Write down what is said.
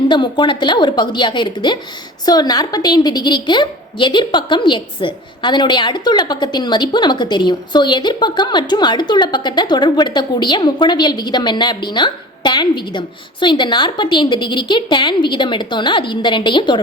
இந்த முக்கோணத்தில் ஒரு பகுதியாக இருக்குது. ஸோ 45 டிகிரிக்கு எதிர்பக்கம் எக்ஸ், அதனுடைய அடுத்துள்ள பக்கத்தின் மதிப்பு நமக்கு தெரியும். ஸோ எதிர்பக்கம் மற்றும் அடுத்துள்ள பக்கத்தை தொடர்புபடுத்தக்கூடிய முக்கோணவியல் விகிதம் என்ன அப்படின்னா டேன் விகிதம். ஸோ இந்த 45 டிகிரிக்கு டேன் விகிதம் எடுத்தோம்னா அது இந்த ரெண்டையும் தொடர்பு.